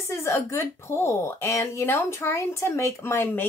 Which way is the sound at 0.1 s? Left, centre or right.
Left.